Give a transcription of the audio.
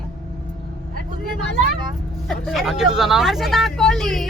आणखी तुझं नाव? हर्षदा कोहली.